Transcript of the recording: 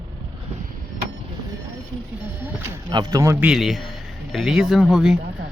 Автомобілі лізингові.